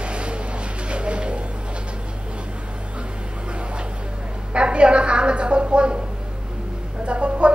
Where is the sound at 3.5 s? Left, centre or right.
Right.